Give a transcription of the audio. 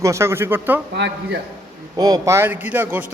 ঘষাঘষি করতো? পা গিরা। ও, পায়ের গিরা ঘষতে।